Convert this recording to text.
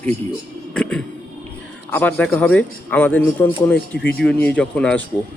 Video. আবার দেখা হবে আমাদের নতুন কোনো একটি ভিডিও নিয়ে যখন আসবো।